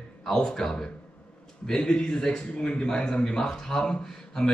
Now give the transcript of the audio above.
Aufgabe. Wenn wir diese 6 Übungen gemeinsam gemacht haben, haben wir